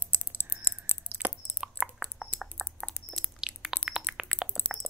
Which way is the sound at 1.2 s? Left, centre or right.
Centre.